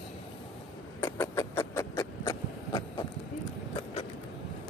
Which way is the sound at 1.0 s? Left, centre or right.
Centre.